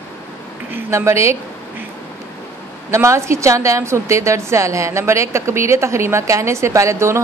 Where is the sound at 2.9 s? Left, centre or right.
Right.